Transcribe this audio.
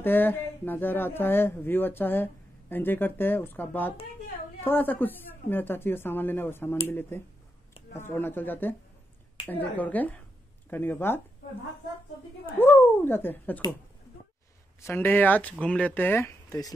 नज़ारा अच्छा है, व्यू अच्छा है, एंजॉय करते हैं। उसका बाद थोड़ा सा कुछ मेरा चाची का सामान लेना है, वो सामान भी लेते हैं। बस अरुणाचल जाते हैं, एंजॉय करके करने के बाद जाते हैं। Let's go. Sunday है आज, घूम लेते हैं तो इसलिए।